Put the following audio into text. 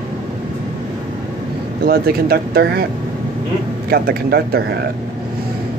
You like the conductor hat? Hmm? Got the conductor hat.